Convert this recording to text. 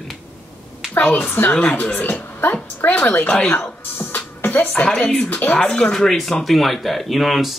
Writing's not that easy, but Grammarly can help. This sentence How do you create something like that? You know what I'm